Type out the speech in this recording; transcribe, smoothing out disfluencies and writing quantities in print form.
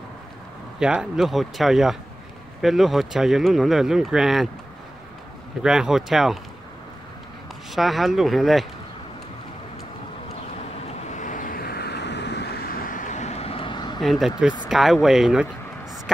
Yeah, lub hotel yog, peb lub hotel yog lub no, lub Grand Hotel. Sab hab luj heev li. And the Skyway no.